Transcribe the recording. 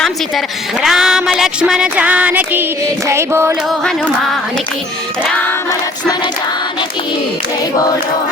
సీత రామ లక్ష్మణ జానకి జై బోలో హనుమానికి, రామ లక్ష్మణ జానకి జై బోలో.